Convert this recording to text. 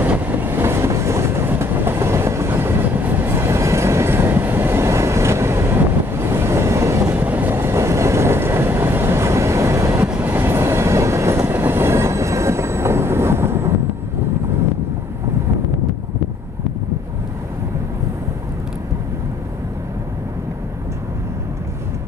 (no speech)